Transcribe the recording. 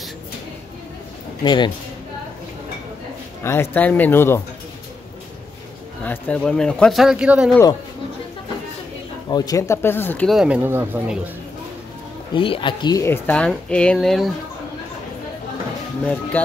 Miren. Ahí está el menudo. Ahí está el buen menudo. ¿Cuánto sale el kilo de menudo? 80 pesos el kilo de menudo, amigos. Y aquí están en el mercado.